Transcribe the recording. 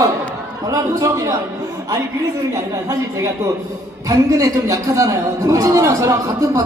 발라드 처음이야. 아니 그래서 그런 게 아니라 사실 제가 또 당근에 좀 약하잖아요. 호진이랑 저랑 같은.